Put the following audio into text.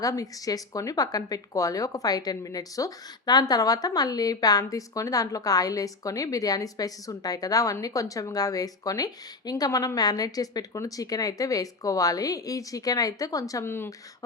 Mix చేసుకొని పక్కన పెట్టుకోవాలి ఒక 5-10 మినిట్స్. దాని తర్వాత మళ్ళీ ప్యాన్ తీసుకొని దాంట్లో ఒక ఆయిల్ వేసుకొని బిర్యానీ స్పైసెస్ ఉంటాయి కదా! అవన్నీ కొంచెంగా వేసుకొని ఇంకా మనం మ్యారినేట్ చేసి పెట్టుకున్న చికెన్ అయితే వేసుకోవాలి. ఈ చికెన్ అయితే కొంచెం.